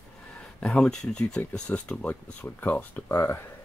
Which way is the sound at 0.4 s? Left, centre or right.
Centre.